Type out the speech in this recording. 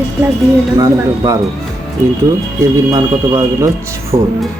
Plus B এর মান হলো 12 ইন্টু এ বির মান কত পাওয়া গেল? 4।